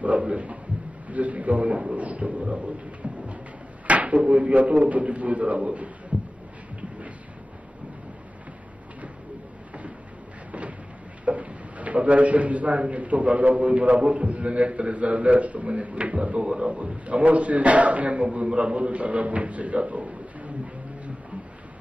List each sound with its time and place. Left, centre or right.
0.2 s a man's voice: right
3.8 s drawer open or close: right
4.3 s a man's voice: right
11.2 s a sound: right
12.7 s a man's voice: right